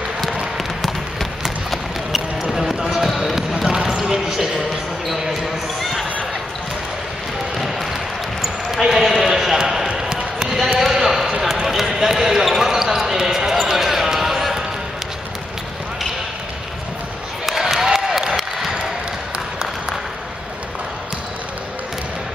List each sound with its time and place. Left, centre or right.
1.4 s run: centre
3.1 s basketball bounce: centre
3.3 s basketball bounce: centre
8.9 s a sound: centre
9.9 s basketball bounce: centre
10.8 s basketball bounce: centre
17.5 s a sound: centre